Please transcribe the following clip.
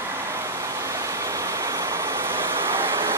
(no speech)